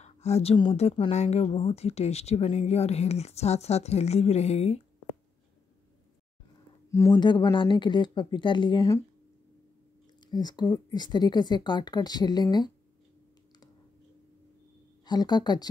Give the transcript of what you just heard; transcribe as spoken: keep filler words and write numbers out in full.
आज जो मोदक बनाएंगे वो बहुत ही टेस्टी बनेगी और हेल्थ साथ साथ हेल्दी भी रहेगी। मोदक बनाने के लिए एक पपीता लिए हैं, इसको इस तरीके से काट कर छील लेंगे। हल्का कच्चा।